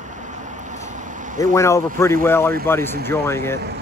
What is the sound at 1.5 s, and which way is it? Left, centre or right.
Speech, centre.